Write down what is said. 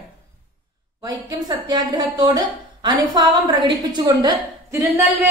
Vaikom സത്യാഗ്രഹത്തോട് അനുഭാവം പ്രകടിപ്പിച്ചുകൊണ്ട് Tirunelveli.